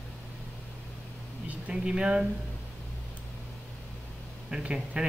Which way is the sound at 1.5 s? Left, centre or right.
Centre.